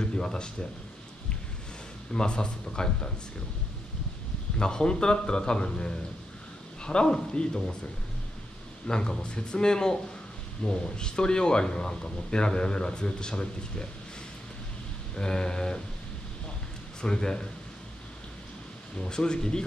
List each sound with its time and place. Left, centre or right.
0.0 s speech: centre
2.1 s speech: left
4.6 s speech: left
8.8 s speech: centre
15.1 s speech: centre
17.0 s speech: centre
18.9 s speech: left